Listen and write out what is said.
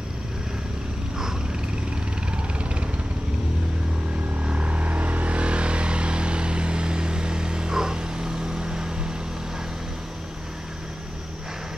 (no speech)